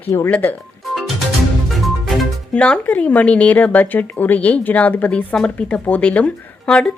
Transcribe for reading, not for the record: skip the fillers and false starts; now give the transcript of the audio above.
உள்ளது. 4.5 மணி நேர பட்ஜெட் உரையை ஜனாதிபதி சமர்ப்பித்த போதிலும் அடுத்த